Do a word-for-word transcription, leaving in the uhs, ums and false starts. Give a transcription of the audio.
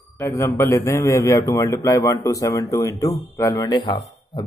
Example लेते हैं, we have to multiply one two seven two into twelve and a half. अब।